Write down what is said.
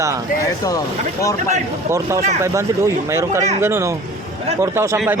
Ito, 4,500. 4,500. Uy, mayroon ka rin ganun, oh. 4,500.